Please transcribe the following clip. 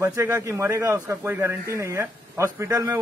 बचेगा कि मरेगा उसका कोई गारंटी नहीं है। हॉस्पिटल में।